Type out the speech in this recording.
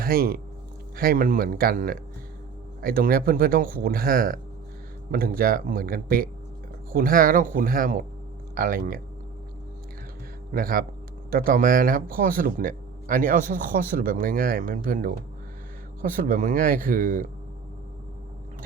ให้มันเหมือนกันน่ะ ไอ้ตรงเนี้ยเพื่อนๆต้องคูณ 5 มันถึงจะเหมือนกันเป๊ะ คูณ 5 ก็ต้องคูณ 5 หมดอะไรเงี้ย นะครับแต่ต่อมานะครับข้อสรุปเนี่ย อันนี้เอาข้อสรุปแบบง่ายๆเพื่อนๆดู ข้อสรุปแบบง่ายๆคือ